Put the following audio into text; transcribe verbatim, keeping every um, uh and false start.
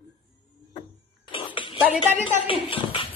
Tabi, tabi, tabi.